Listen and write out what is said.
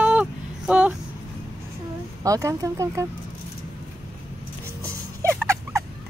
Oh. Oh, come, come, come, come.